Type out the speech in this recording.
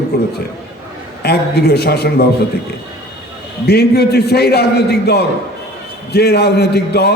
করেছে একদলীয় শাসন ব্যবস্থা থেকে। বিএনপি হচ্ছে সেই রাজনৈতিক দল, যে রাজনৈতিক দল।